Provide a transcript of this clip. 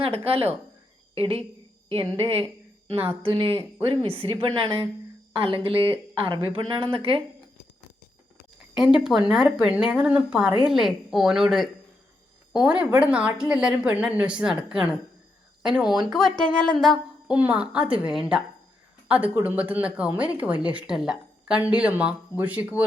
നടക്കാലോ. എടി, എന്റെ നാത്തൂന് ഒരു മിസ്രി പെണ്ണാണ്, അല്ലെങ്കിൽ അറബി പെണ്ണാണെന്നൊക്കെ. എന്റെ പൊന്നാര പെണ്ണെ, അങ്ങനൊന്നും പറയല്ലേ ഓനോട്. ഓൻ ഇവിടെ നാട്ടിലെല്ലാവരും പെണ്ണന്വേഷിച്ച് നടക്കുകയാണ്. അതിന് ഓനക്ക് പറ്റാഞ്ഞാൽ എന്താ? ഉമ്മ അത് വേണ്ട, അത് കുടുംബത്തിൽ നിന്നൊക്കെ ആവുമ്പോൾ എനിക്ക് വലിയ ഇഷ്ടമല്ല. കണ്ടില്ലമ്മ, ബുഷിക്ക്.